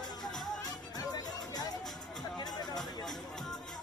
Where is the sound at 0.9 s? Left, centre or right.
Left.